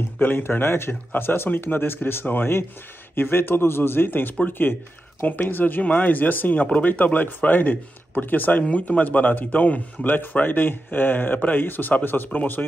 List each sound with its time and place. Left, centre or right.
0.2 s speech: left
8.6 s speech: left
10.0 s speech: left